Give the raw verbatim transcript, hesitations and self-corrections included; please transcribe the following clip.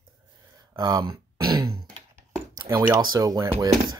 Um, and we also went with